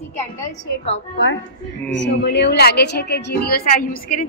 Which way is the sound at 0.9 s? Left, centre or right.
Left.